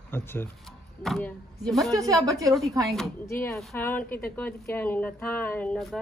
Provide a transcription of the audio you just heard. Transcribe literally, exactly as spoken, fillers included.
अच्छा। जी हाँ। ये मर्चों से आप बच्चे रोटी खाएंगे? जी हाँ, खावन की तो कुछ क्या नहीं, न था न।